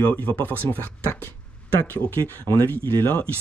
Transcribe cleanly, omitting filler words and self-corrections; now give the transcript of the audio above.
Il va pas forcément faire tac, tac, ok. À mon avis, il est là.